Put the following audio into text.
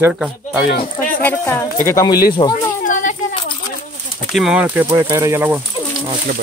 Cerca, está bien. Por cerca. Es que está muy liso. Aquí mejor que puede caer ahí el agua. No, aquí.